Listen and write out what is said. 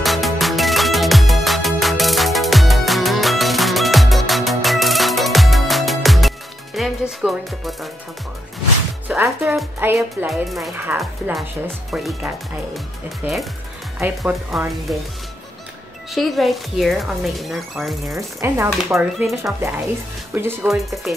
And I'm just going to put on some falsies. So after I applied my half lashes for a cat eye effect, I put on this shade right here on my inner corners. And now, before we finish off the eyes, we're just going to finish.